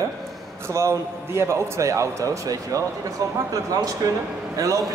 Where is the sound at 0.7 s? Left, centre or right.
Right.